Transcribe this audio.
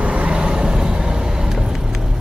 (no speech)